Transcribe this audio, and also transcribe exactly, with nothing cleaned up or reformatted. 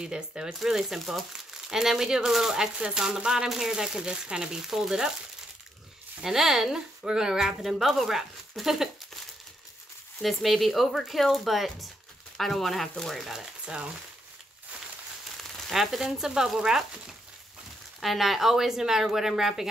Do this though, it's really simple. And then we do have a little excess on the bottom here that can just kind of be folded up. And then we're gonna wrap it in bubble wrap. This may be overkill, but I don't wanna have to worry about it. So wrap it in some bubble wrap. And I always, no matter what I'm wrapping,